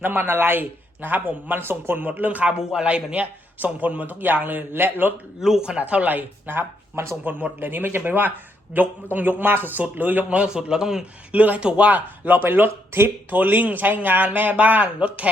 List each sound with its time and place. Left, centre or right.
0.0 s speech: right
5.4 s a man's voice: centre
5.8 s speech: right
7.3 s speech: right
10.2 s a man's voice: centre
11.3 s speech: right